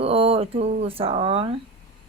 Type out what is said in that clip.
O 2 2.